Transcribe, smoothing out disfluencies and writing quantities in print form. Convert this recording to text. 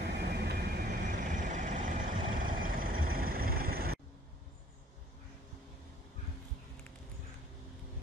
(no speech)